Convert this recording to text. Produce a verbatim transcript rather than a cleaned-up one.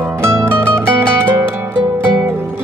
(no speech)